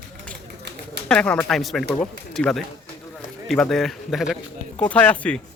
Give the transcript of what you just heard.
এখন আমরা time spend করবো টিবাঁধে। টিবাঁধে দেখা যাক কোথায় আছি।